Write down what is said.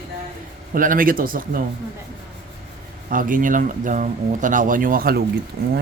Wala na may gitusok, no? Wala na. Agi niya lang, dam. Oh, tanawan niyo mga kalugit.